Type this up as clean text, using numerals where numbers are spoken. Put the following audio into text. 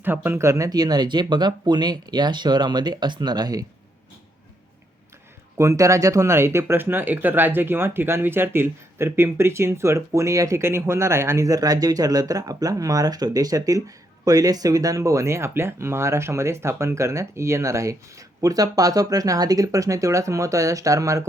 स्थापन करण्यात येणार आहे, जे बघा पुणे या शहरामध्ये असणार आहे. कोणत्या राज्यात होणार आहे ते प्रश्न एकतर राज्य किंवा ठिकाण विचारतील तर पिंपरी चिंचवड पुणे या ठिकाणी होणार आहे. आणि जर राज्य विचारलं तर आपला महाराष्ट्र. देशातील पहिले संविधान भवन हे आपल्या महाराष्ट्रामध्ये स्थापन करण्यात येणार आहे. पुढचा पाचवा प्रश्न, हा देखील प्रश्न तेवढाच महत्त्वाचा, स्टार मार्क.